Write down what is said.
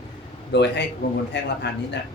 โดยให้กมลแพ่งและพาณิชย์น่ะ